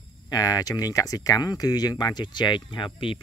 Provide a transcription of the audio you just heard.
ជំនាញកសិកម្មគឺយើងបានជជែកពី